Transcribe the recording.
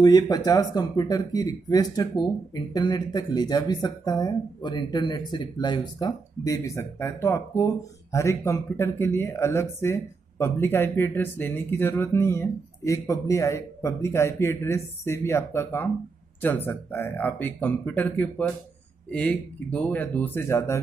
तो ये 50 कंप्यूटर की रिक्वेस्ट को इंटरनेट तक ले जा भी सकता है और इंटरनेट से रिप्लाई उसका दे भी सकता है। तो आपको हर एक कंप्यूटर के लिए अलग से public IP address लेने की ज़रूरत नहीं है, एक public IP address से भी आपका काम चल सकता है। आप एक कंप्यूटर के ऊपर एक, दो या दो से ज़्यादा।